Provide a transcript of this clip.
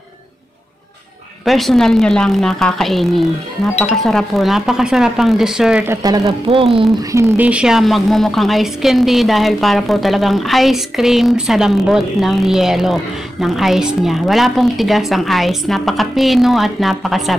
Personal nyo lang na kakainin. Napakasarap po, napakasarap ang dessert at talaga pong hindi siya magmumukhang ice candy dahil para po talagang ice cream sa lambot ng yelo ng ice niya. Wala pong tigas ang ice, napakapino at napakasarap.